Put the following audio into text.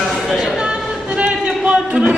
Третя.